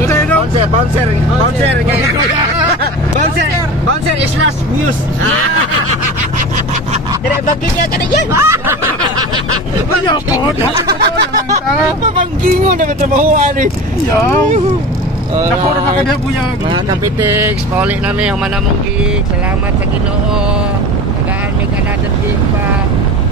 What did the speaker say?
Bouncer, bouncer, bouncer. Bouncer, bouncer slash news. Dire bagi niya ka na yan. Ayaw po. Pabanggingo na trabaho ani. Ayaw. Dako na makadiya buyag. Mga kapitiks, pauli nami human namong gig. Salamat sa Ginoo. Tagaan mi another gig pa.